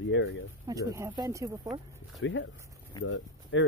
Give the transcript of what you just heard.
The area. Which we have been to before. Yes, we have. The area.